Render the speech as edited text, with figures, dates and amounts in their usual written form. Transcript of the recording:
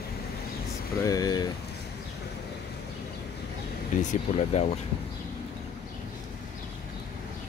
Spre nisipurile de aur.